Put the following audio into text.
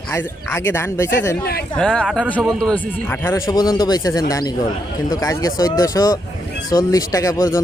আগে ধান বেচেছেন? হ্যাঁ, 1800 পর্যন্ত বেচেছি। 1800 পর্যন্ত বেচেছেন ধান ইগল, কিন্তু আজকে 1440 টাকা পর্যন্ত।